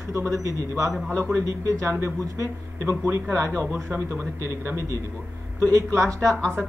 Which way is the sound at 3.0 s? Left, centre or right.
Right.